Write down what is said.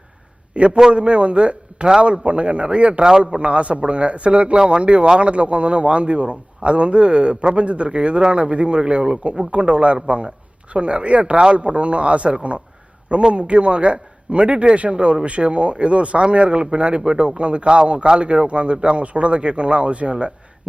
எப்பொழுதுமே வந்து ட்ராவல் பண்ணுங்கள், நிறைய ட்ராவல் பண்ண ஆசைப்படுங்க. சிலருக்கெல்லாம் வண்டி வாகனத்தில் உட்காந்தோன்னே வாந்தி வரும். அது வந்து பிரபஞ்சத்திற்கு எதிரான விதிமுறைகளை அவர்களுக்கு உட்கொண்டவர்களாக இருப்பாங்க. ஸோ நிறைய ட்ராவல் பண்ணணும்னு ஆசை இருக்கணும். ரொம்ப முக்கியமாக மெடிடேஷன்ற ஒரு விஷயமோ ஏதோ ஒரு சாமியார்கள் பின்னாடி போயிட்டு உட்காந்து அவங்க காலு கீழே உட்காந்துட்டு அவங்க சொல்கிறத கேட்கணும்லாம் அவசியம் இல்லை.